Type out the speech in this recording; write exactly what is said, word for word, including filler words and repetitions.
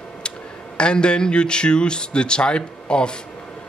And then you choose the type of.